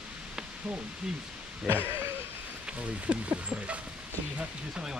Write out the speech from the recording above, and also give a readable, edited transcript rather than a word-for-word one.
Holy jeez. Yeah. Holy jeez is right. So you have to do something.